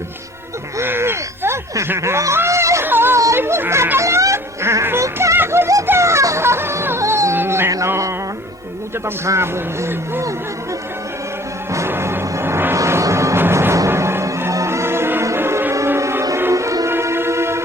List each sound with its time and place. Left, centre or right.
0.8 s a sound: right
2.8 s yodeling: right
3.3 s speech: right
4.0 s a sound: right
7.9 s music: right
9.0 s speech: right
11.7 s music: right